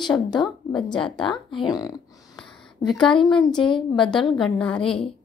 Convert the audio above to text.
शब्द बन जाता है. विकारी म्हणजे बदल घडणारे.